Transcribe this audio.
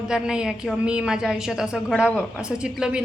नाही आहे किंवा मी माझ्या आयुष्यात असं घडावं असं चितलं बी.